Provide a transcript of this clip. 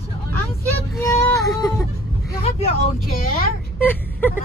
Ang cute niya. Oh. You have your own chair?